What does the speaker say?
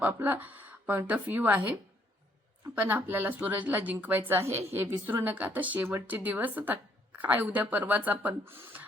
आपला point of view आहे, पण आपल्याला सूरजला जिंकवायचं आहे हे विसरू नका. आता शेवटचे दिवस, आता काय उद्या परवाच आपण.